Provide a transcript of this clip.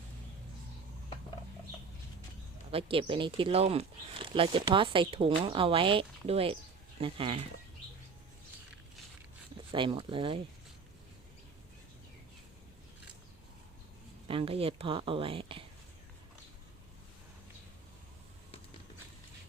เราก็เก็บไว้ในที่ร่ม เราจะเพาะใส่ถุงเอาไว้ด้วยนะคะ ใส่หมดเลย บางก็จะเพาะเอาไว้